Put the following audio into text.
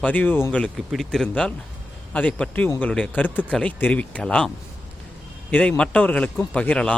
பதிவு உங்களுக்கு பிடித்திருந்தால் அதை பற்றி உங்களுடைய கருத்துக்களை தெரிவிக்கலாம். இதை மற்றவர்களுக்கும் பகிரலாம்.